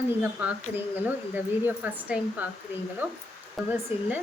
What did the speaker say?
நீங்கள் பார்க்குறீங்களோ, இந்த video first time பார்க்குறீங்களோ, இல்லை.